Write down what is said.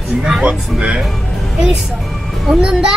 있는 것 같은데. 여기 있어. 없는데?